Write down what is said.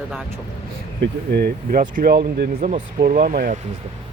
Daha çok. Peki biraz kilo aldım dediniz ama spor var mı hayatınızda?